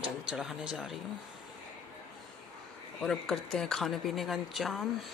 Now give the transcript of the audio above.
जल चढ़ाने जा रही हूँ। और अब करते हैं खाने पीने का इंतजाम।